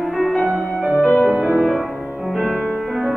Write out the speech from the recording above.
(no speech)